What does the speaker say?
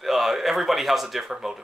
Everybody has a different motivation.